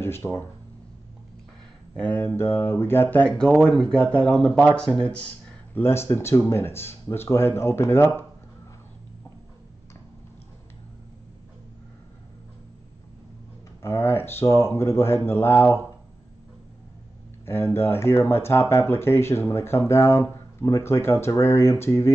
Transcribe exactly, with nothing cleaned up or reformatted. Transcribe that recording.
Store. And uh, we got that going. We've got that on the box, and it's less than two minutes. Let's go ahead and open it up. All right, so I'm gonna go ahead and allow. And uh, here are my top applications. I'm gonna come down. I'm gonna click on Terrarium T V.